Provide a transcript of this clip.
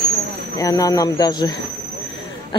И она нам даже...